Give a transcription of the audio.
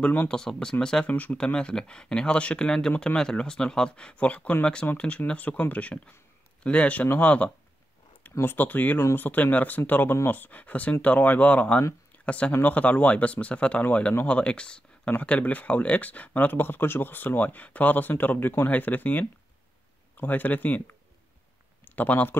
بالمنتصف، بس المسافة مش متماثلة. يعني هذا الشكل اللي عندي متماثل لحسن الحظ، فراح يكون maximum tension نفسه compression. ليش؟ انه هذا مستطيل، والمستطيل بنعرف center ه بالنص، ف center ه عبارة عن، هسه إحنا بناخذ على ال Y بس، مسافات على ال Y، لأنه هذا X، لأنه حكى لي بلف حول X، معناته باخذ كل شيء بخص ال Y، فهذا center ه بده يكون هاي 30 وهي 30. طبعا هذا.